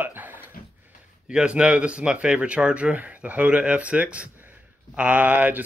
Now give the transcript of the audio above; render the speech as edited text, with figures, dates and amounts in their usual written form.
You guys know this is my favorite charger, the HOTA F6. I just